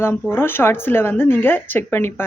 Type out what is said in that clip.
தான் போகிறோம். ஷார்ட்ஸில் வந்து நீங்கள் செக் பண்ணி பாருங்க.